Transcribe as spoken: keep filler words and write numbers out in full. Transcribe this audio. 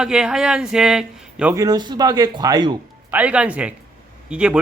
수박의 하얀색, 여기는 수박의 과육, 빨간색. 이게 뭘?